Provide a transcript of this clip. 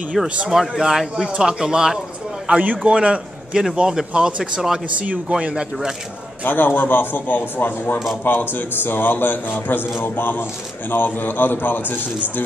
You're a smart guy. We've talked a lot. Are you going to get involved in politics at all? I can see you going in that direction. I got to worry about football before I can worry about politics, so I'll let President Obama and all the other politicians do.